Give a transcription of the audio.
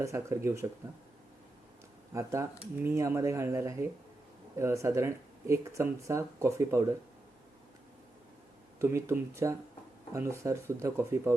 साखर घेऊ शकता. आता मी यामध्ये घालणार आहे साधारण 1 चमचा कॉफी पावडर. तुम्ही तुमच्या अनुसारसुद्धा कॉफी पावडर.